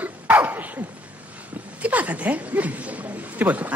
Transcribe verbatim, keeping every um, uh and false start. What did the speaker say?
Τι πάθατε; Τίποτα.